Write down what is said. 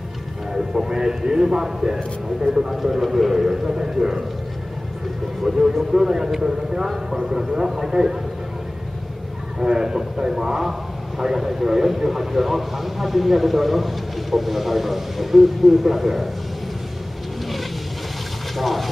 1本目10番手再開となっております吉田選手、1分54秒台が出ておりますが、このクラスでは最下位。トップタイムはタイガ選手が48秒の382が出ております。1本目のタイム S2 クラス。さあ。